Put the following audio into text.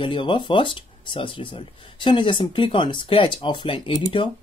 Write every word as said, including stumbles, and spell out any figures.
Our first search result. So now just click on Scratch offline editor.